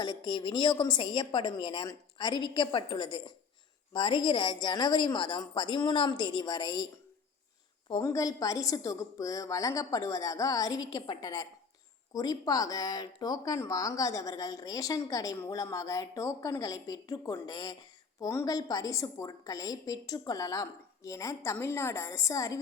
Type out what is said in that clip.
விநியோகம் செய்யப்படும் என அறிவிக்கப்பட்டுள்ளது. வருகிற ஜனவரி மாதம் 13ஆம் தேதி வரை பொங்கல் பரிசு தொகுப்பு வழங்கப்படுவதாக அறிவிக்கப்பட்டனர். குறிப்பாக டோக்கன் வாங்காதவர்கள் ரேஷன் கடை மூலமாக டோக்கன்களை பெற்றுக்கொண்டு பொங்கல் பரிசு பொருட்களை பெற்றுக்கொள்ளலாம் என தமிழ்நாடு அரசு.